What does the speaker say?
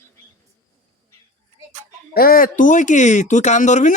এ তুই কি, তুই কান ধরবি না?